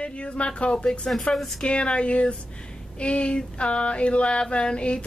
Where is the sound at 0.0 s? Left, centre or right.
Left.